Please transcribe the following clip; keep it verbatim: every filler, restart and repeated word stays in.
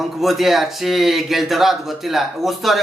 ಮಂಕುಬೂತಿ ಹಚ್ಚಿ ಗೆಲ್ತಾರೋ ಅದು ಗೊತ್ತಿಲ್ಲ. ಉಸ್ತುವಾರಿ.